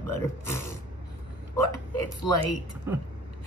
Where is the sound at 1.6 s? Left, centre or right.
Left.